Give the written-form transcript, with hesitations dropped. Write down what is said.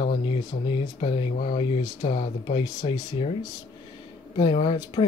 Alan used on his, but anyway, I used the BC series. But anyway, it's pretty